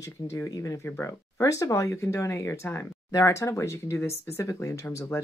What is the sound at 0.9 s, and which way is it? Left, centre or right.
Speech, left.